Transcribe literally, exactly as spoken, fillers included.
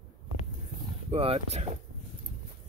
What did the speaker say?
But